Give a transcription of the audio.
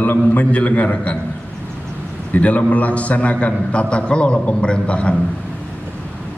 Dalam menyelenggarakan, di dalam melaksanakan tata kelola pemerintahan.